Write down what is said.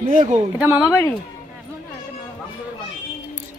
এটা মামা বাড়ি।